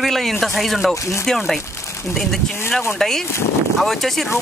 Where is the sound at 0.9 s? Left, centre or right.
Left.